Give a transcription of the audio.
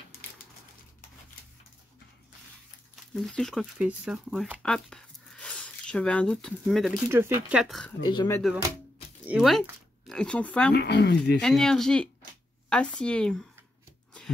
D'habitude, je crois que je fais ça. Ouais. Hop. J'avais un doute. Mais d'habitude, je fais 4 et je mets devant. Et ouais, ils sont fins. Énergie acier.